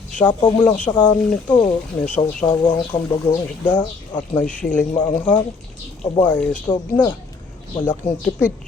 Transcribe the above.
Sapaw mo lang sa kanin nito, may sawsawang kang bagoong isda at may siling maanghang. Aba, eh, solve na. Malaking tipid.